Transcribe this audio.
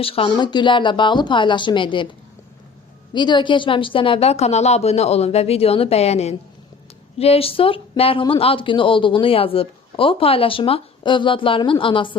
Xanımı Gülərlə bağlı paylaşım edib. Video keçməmişdən əvvəl kanala abunə olun və videonu bəyənin. Rejissor mərhumun ad günü olduğunu yazıb. O paylaşıma övladlarımın anası.